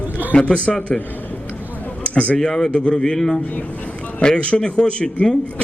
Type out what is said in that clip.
Написати заяви добровільно. А якщо не хочуть, ну.